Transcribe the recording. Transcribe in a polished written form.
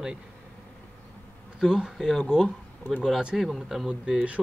নাই। তো গো ওপেন করা আছে এবং তার মধ্যে শো।